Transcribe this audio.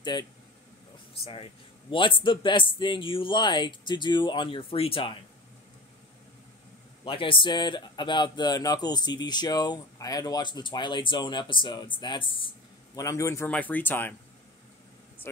Sorry. What's the best thing you like to do on your free time? Like I said about the Knuckles TV show, I had to watch the Twilight Zone episodes. That's what I'm doing for my free time.